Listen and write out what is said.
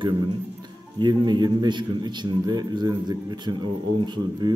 Gömün. 20-25 gün içinde üzerinizdeki bütün o olumsuz büyü